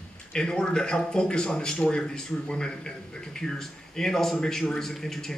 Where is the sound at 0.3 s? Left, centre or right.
Centre.